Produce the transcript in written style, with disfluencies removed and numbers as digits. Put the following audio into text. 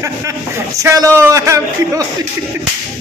चलो हैप्पी होली।